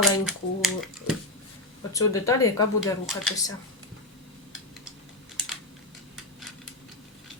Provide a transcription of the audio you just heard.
Маленьку оцю деталь, яка буде рухатися.